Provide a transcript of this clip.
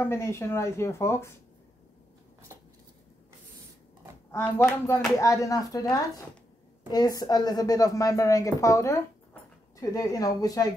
Combination right here, folks. And what I'm going to be adding after that is a little bit of my meringue powder to the, you know, which I